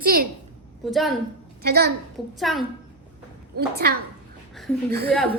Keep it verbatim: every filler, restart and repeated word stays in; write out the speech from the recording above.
진, 부전, 자전, 북창. 우창. 누구야?